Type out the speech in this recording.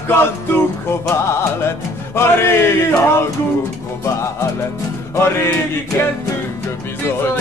Kantunk hová lett, a régi hangunk hová lett, a régi kedvünk bizony.